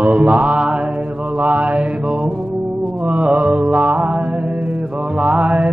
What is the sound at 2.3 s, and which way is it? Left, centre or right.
Music, right.